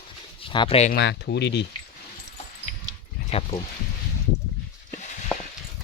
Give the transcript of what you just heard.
หาแปรงมาถูดีๆ นะครับผม